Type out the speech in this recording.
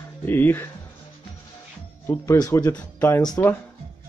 И их тут происходит таинство.